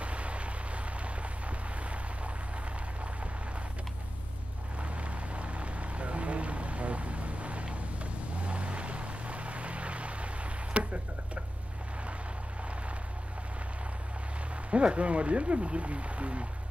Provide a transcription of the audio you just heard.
Ja, da können wir mal die Insel besuchen fliegen.